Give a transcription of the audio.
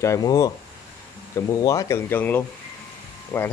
Trời mưa quá chừng chừng luôn. Các bạn.